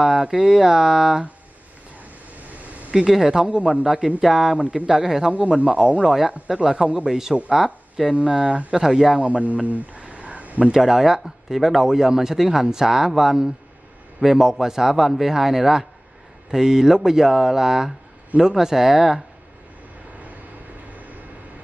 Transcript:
Cái hệ thống của mình đã kiểm tra, mình kiểm tra cái hệ thống của mình mà ổn rồi á, tức là không có bị sụt áp trên cái thời gian mà mình chờ đợi á, thì bắt đầu bây giờ mình sẽ tiến hành xả van V1 và xả van V2 này ra. Thì lúc bây giờ là nước nó sẽ